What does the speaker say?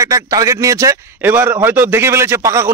একটা টার্গেট নিয়েছে, এবার হয়তো দেখে ফেলেছে পাকা।